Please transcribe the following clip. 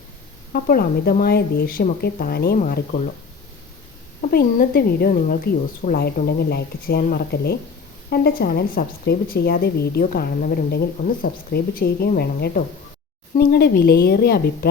അപ്പോൾ അമിതമായ ദേഷ്യമൊക്കെ താനേ മാറിക്കൊള്ളും. അപ്പോൾ ഇന്നത്തെ വീഡിയോ നിങ്ങൾക്ക് യൂസ്ഫുൾ ആയിട്ടുണ്ടെങ്കിൽ ലൈക്ക് ചെയ്യാൻ മറക്കല്ലേ. എന്റെ ചാനൽ സബ്സ്ക്രൈബ് ചെയ്യാതെ വീഡിയോ കാണുന്നവരുണ്ടെങ്കിൽ ഒന്ന് സബ്സ്ക്രൈബ് ചെയ്യുകയും വേണം കേട്ടോ. നിങ്ങളുടെ വിലയേറിയ അഭിപ്രായം.